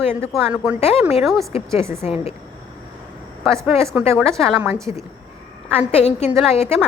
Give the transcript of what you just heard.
ఎందుకు అనుకుంటే మీరు స్కిప్ చేసేసేయండి. పసుపు వేసుకుంటే కూడా చాలా మంచిది. అంతే. ఇంక ఇందులో అయితే.